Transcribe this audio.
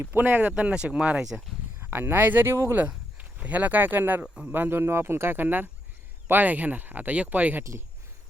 पुन्हा एकदा तणनाशक मारायचं. आणि नाही जरी उगलं तर ह्याला काय करणार बांधवांनो, आपण काय करणार, पाळ्या घेणार. आता एक पाळी घातली.